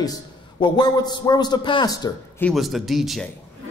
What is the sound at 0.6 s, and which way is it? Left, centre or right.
Speech, centre.